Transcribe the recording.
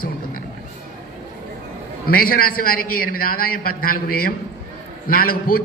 ఉంటుందన్నమాట. మేషరాశి వారికి 8 ఆదాయం, 14 వ్యయం, 4 పూజ.